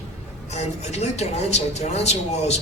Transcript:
And I'd like their answer. Their answer was,